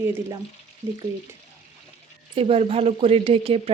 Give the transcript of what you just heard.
দিয়ে দিলাম লিকুইড। এবার ভালো করে ঢেকে।